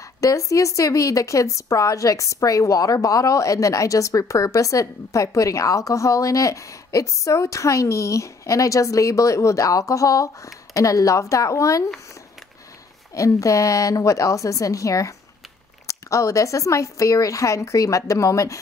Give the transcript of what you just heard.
This used to be the Kids Project spray water bottle, and then I just repurpose it by putting alcohol in it. It's so tiny, and I just label it with alcohol, and I love that one. And then what else is in here? Oh, this is my favorite hand cream at the moment.